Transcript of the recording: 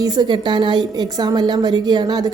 Fees കെട്ടാനായി exam എല്ലാം വരികയാണ്. അത്.